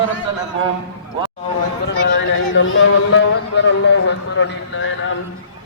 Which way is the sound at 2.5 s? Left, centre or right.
Left.